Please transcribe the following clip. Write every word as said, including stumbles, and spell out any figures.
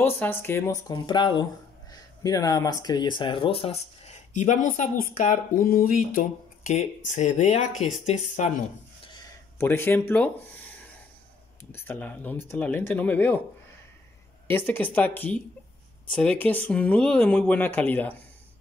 Rosas que hemos comprado. Mira nada más que belleza de rosas. Y vamos a buscar un nudito que se vea que esté sano. Por ejemplo, ¿dónde está la, dónde está la lente? No me veo. Este que está aquí se ve que es un nudo de muy buena calidad.